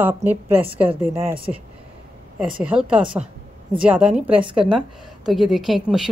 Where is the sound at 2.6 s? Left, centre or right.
Centre.